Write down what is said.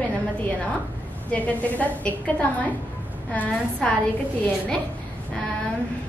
වෙනම තියෙනවා. ජැකට් එකටත් එක්ක තමයි සාරි එක තියෙන්නේ.